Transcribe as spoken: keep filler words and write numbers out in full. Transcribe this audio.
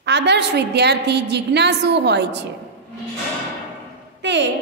આદર્શ વિદ્યાર્થી જિજ્ઞાસુ હોય છે. તે.